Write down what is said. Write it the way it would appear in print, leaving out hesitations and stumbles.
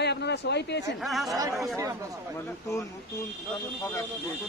আপনারা সবাই পেয়েছেন? নতুন নতুন সব।